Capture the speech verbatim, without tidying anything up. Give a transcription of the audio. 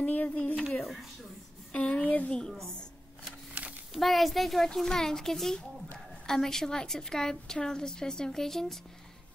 Any of these you? Any of these? Bye guys, thanks for watching. My name's Kizzy. Uh, make sure to like, subscribe, turn on those post notifications.